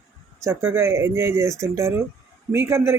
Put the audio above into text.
చక్కగా ఎంజాయ్ చేస్తుంటారు. మీకందరికి.